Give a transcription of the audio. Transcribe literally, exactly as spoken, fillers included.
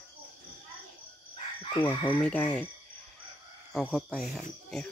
กลัวเขาไม่ได้ เอาเข้าไปค่ะเนี่ย